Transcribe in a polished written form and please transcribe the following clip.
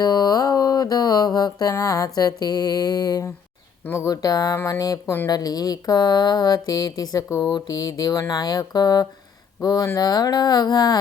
उदो भक्त नाचती. मुकुटा मने पुंडलिक, 33 कोटी देवनायक, गोंधळ.